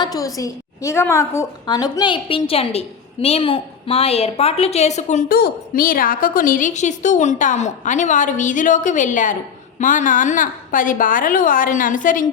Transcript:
చూసి, ఇక మాకు అనుజ్ఞ ఇప్పించండి. మేము మా ఏర్పాట్లు చేసుకుంటూ మీ రాకకు నిరీక్షిస్తూ ఉంటాము అని వారు వీధిలోకి వెళ్ళారు. మా నాన్న 10 బారలు వారిని అనుసరించి.